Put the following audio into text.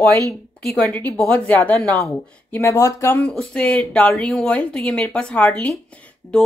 Oil की quantity बहुत ज़्यादा ना हो। ये मैं बहुत कम उससे डाल रही हूँ ऑयल, तो ये मेरे पास हार्डली 2